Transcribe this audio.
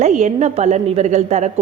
என்ன பலன் இவர்கள் தர?